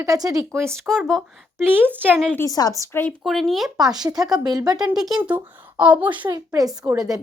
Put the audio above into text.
কাছে রিকোয়েস্ট করব, প্লিজ চ্যানেলটি সাবস্ক্রাইব করে নিয়ে পাশে থাকা বেল বাটনটি কিন্তু অবশ্যই প্রেস করে দেবে।